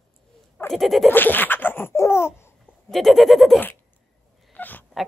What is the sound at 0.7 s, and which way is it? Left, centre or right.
Speech, centre.